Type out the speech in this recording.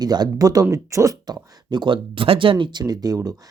ఇది అద్భుతం, నువ్వు చూస్తావు. నీకు ధ్వజాన్ని ఇచ్చిన దేవుడు.